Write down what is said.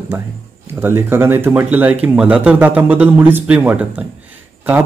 नाही. आता लेखकाने इथे म्हटलेलं आहे की मला तर दातांबद्दल मुळीच प्रेम वाटत नाही. का?